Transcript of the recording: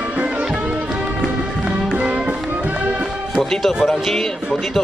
Fotitos por aquí, fotitos.